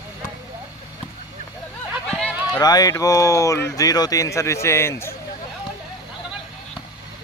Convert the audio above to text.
Right ball, 0-3 service change.